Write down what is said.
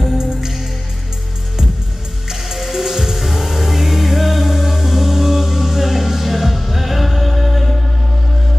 有时候你让我不敢再相爱。